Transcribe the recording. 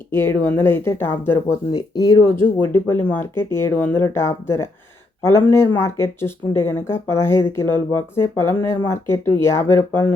700 అయితే టాప్ ధర పోతుంది. ఈరోజు వడ్డిపల్లి మార్కెట్ 700 టాప్ ధర. పలమనేర్ మార్కెట్ చూసుకుంటే కనుక 15 కిలోల బాక్సే. పలమనేర్ మార్కెట్ 50 రూపాయల.